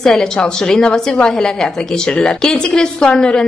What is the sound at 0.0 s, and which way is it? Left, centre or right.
A woman's voice, centre.